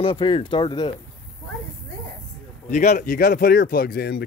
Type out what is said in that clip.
Up here and start it up. What is this? You got to put earplugs in.